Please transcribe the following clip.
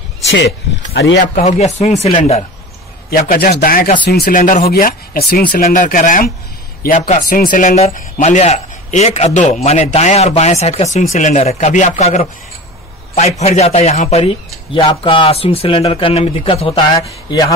6। और ये आपका हो गया स्विंग सिलेंडर, ये आपका जस्ट दाएं का स्विंग सिलेंडर हो गया, या स्विंग सिलेंडर का रैम, ये आपका स्विंग सिलेंडर मान लिया 1 और 2, माने दाएं और बाएं साइड का स्विंग सिलेंडर है। कभी आपका अगर पाइप फट जाता है यहाँ पर ही, या आपका स्विंग सिलेंडर करने में दिक्कत होता है, यहाँ।